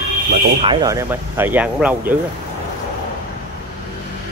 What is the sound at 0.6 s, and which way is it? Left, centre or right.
Speech, centre.